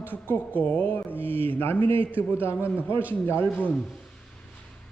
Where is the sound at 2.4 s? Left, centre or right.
Left.